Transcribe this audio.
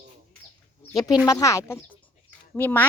ยายพินมาถ่ายตั้ง มีไม้